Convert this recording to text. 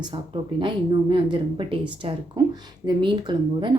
சாப்பிட்டோம் அப்படின்னா இன்னுமே வந்து ரொம்ப டேஸ்ட்டாக இருக்கும். இந்த மீன் குழம்போட.